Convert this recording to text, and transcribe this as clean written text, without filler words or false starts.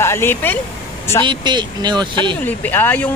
Alipin? Lipi ni Jose. Ano yung lipi? Ah, yung